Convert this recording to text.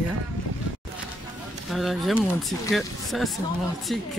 Voilà, j'ai mon ticket. Ça, c'est mon ticket.